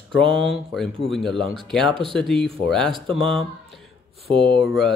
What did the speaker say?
Strong, for improving your lungs capacity, for asthma, for